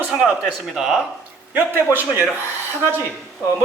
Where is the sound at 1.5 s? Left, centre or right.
Right.